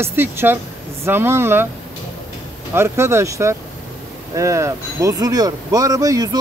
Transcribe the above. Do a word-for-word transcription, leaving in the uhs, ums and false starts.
Plastik çark zamanla arkadaşlar e, bozuluyor. Bu araba yüz.